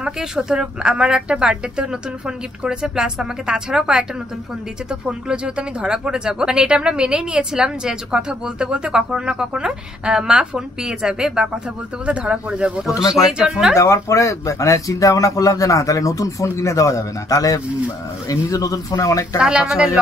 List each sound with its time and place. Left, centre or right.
0.0 s speech: centre
5.0 s speech: centre
13.7 s speech: left
19.3 s speech: centre